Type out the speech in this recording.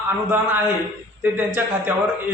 अनुदान आहे ते त्यांच्या खात्यावर.